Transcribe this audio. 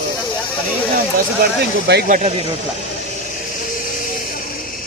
కనీసం బస్సు పడితే ఇంకో బైక్ పట్టదు ఈ రూట్లో.